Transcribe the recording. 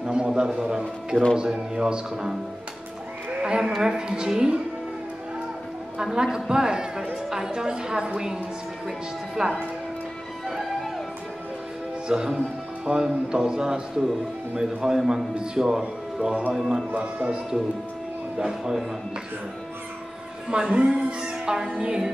نه مادر دارم که راز نیاز کنم. I am a refugee. I'm like a bird, but I don't have wings with which to fly. زخم های من تازه است و امیدهای من بسیار، راه های من بسته است و دردهای من بسیار. My wounds are new.